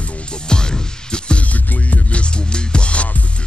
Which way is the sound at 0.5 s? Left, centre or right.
Centre.